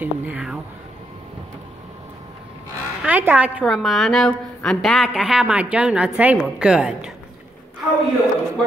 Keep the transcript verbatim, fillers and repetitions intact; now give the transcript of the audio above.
Now. Hi, Doctor Romano. I'm back. I have my donuts. They were good. How are you?